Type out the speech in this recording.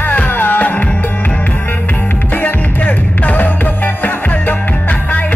ជាងជើងទៅមុខលុកតដៃ។